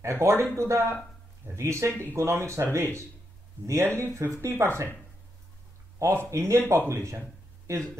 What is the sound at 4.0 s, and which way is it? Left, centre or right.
Speech, right.